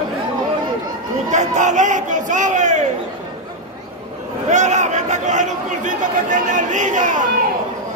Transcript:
Usted está loco, ¿sabe? Mira, vete a coger un cursito pequeña liga.